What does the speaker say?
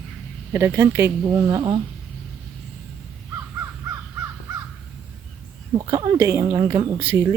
Kadaghan kay bunga oh. Mukaon day ang langgam og sili.